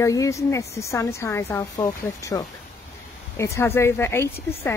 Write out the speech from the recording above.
We are using this to sanitise our forklift truck. It has over 80%